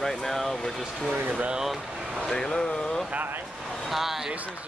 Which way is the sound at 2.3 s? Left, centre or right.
Centre.